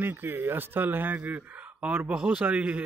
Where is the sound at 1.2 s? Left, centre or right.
Right.